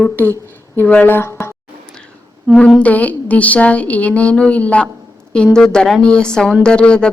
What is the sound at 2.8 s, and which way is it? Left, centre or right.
A woman's voice, left.